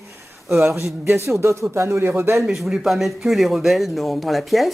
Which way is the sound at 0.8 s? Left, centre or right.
Right.